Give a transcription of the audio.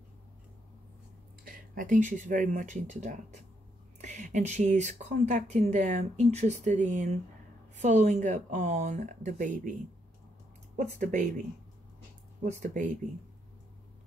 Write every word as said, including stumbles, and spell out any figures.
I think she's very much into that. And she is contacting them, interested in following up on the baby. What's the baby? What's the baby?